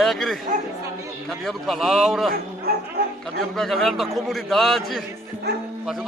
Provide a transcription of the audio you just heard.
Alegre, caminhando com a Laura, caminhando com a galera da comunidade, fazendo.